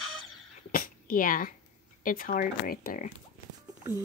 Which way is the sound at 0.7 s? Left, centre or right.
Left.